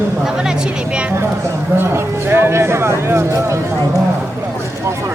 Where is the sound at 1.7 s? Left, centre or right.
Right.